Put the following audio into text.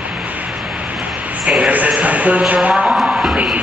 Skaters, this concludes your warm-up. Please.